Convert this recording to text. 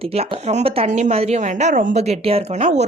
ஊற்றிக்கலாம். ரொம்ப தண்ணி மாதிரியும் வேண்டாம், ரொம்ப கெட்டியாக இருக்கும். ஒரு